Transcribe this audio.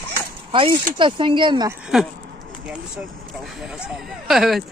Hayır Sütlaç, sen gelme. Geldiyse tavuklara saldır. Evet.